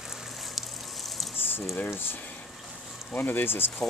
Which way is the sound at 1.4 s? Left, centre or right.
Left.